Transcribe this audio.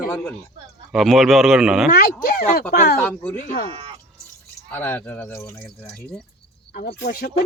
Mobile ব্যবহার করেন না? না? নাই কে। কাম করি। হ্যাঁ। 2,500 টাকা দেবো না কিন্তু রাখি। আবার পয়সা।